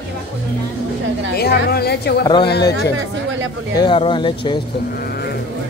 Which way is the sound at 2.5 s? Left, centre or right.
Left.